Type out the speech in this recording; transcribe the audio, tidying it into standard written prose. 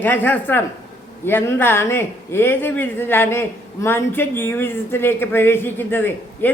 രേഖാശാസ്ത്രം എന്താണ്, ഏത് വിധത്തിലാണ് മനുഷ്യ ജീവിതത്തിലേക്ക് പ്രവേശിക്കുന്നത്?